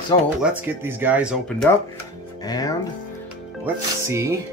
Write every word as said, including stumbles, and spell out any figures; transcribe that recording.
So let's get these guys opened up and let's see.